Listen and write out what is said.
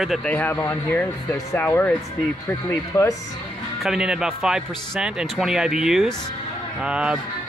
That they have on here. It's their sour. It's the Prickly Puss, coming in at about 5% and 20 IBUs.